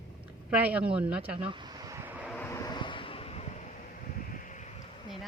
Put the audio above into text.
ไร่องุ่นเนาะจ้ะเนาะ นี่นะ